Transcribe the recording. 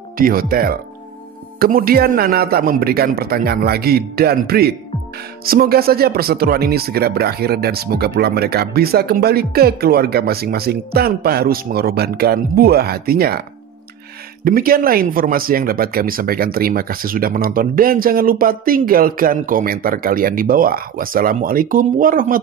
Di hotel. Kemudian Nana tak memberikan pertanyaan lagi dan break. Semoga saja perseteruan ini segera berakhir dan semoga pula mereka bisa kembali ke keluarga masing-masing tanpa harus mengorbankan buah hatinya. Demikianlah informasi yang dapat kami sampaikan. Terima kasih sudah menonton dan jangan lupa tinggalkan komentar kalian di bawah. Wassalamualaikum warahmatullahi.